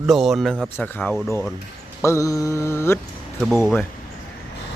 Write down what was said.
ดรนะครับ สาขาอุดรปื๊ดเทอร์โบไหม